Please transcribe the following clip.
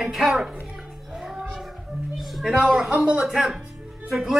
And character. In our humble attempt to